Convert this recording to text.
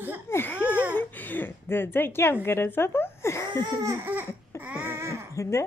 જો જો, કેમ કરે છે તો? ને?